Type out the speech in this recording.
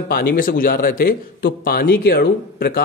पानी में से गुजार रहे थे तो पानी के अणु प्रकाश।